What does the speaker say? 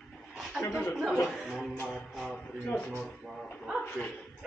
I don't know. Nanna Katrín Snorradóttir.